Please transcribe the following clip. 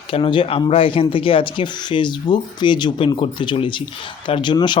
কেন যে আমরা এখান থেকে আজকে Facebook page open করতে চলেছি, তার জন্য।